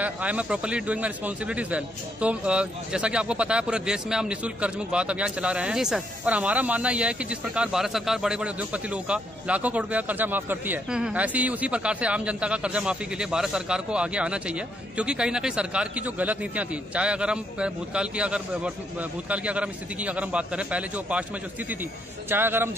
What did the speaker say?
I am properly doing my responsibilities well. तो जैसा कि आपको पता है, पूरे देश में हम निःशुल्क कर्ज मुक्त भारत अभियान चला रहे हैं। जी सर। और हमारा मानना यह है कि जिस प्रकार भारत सरकार बड़े बड़े उद्योगपति लोगों का लाखों करोड़ रुपया कर्जा माफ करती है, ऐसी ही उसी प्रकार से आम जनता का कर्जा माफी के लिए भारत सरकार को आगे आना चाहिए, क्योंकि कहीं ना कहीं सरकार की जो गलत नीतियां थी, चाहे अगर हम भूतकाल की अगर हम स्थिति की अगर हम बात करें, पहले जो पास्ट में जो स्थिति थी, चाहे अगर हम।